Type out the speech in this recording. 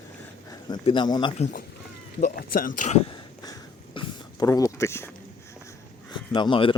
Ми підемо в напрямку до центру. Провулок тихий. Давно.